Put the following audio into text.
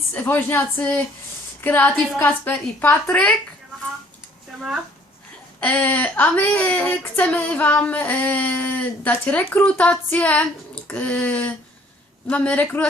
Woźniacy, Kreativ Kacper i Patryk. Siema. A my chcemy wam dać rekrutację. Mamy rekrutację.